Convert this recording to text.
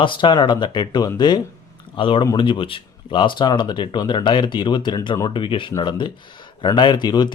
லாஸ்ட்டாக நடந்த டெட்டு வந்து அதோட முடிஞ்சு போச்சு. லாஸ்ட்டாக நடந்த டெட்டு வந்து 2022 நோட்டிஃபிகேஷன் நடந்து 2020.